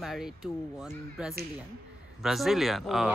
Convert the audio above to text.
Married to one Brazilian. Brazilian?